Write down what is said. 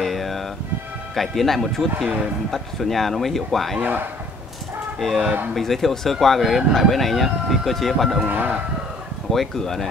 Để cải tiến lại một chút thì bắt chuột nhà nó mới hiệu quả anh em ạ. Thì mình giới thiệu sơ qua cái loại bẫy này nhá. Thì cơ chế hoạt động của nó là nó có cái cửa này.